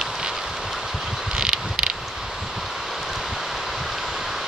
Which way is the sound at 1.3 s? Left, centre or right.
Right.